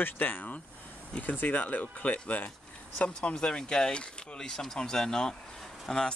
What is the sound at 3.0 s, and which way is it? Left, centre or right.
Speech, left.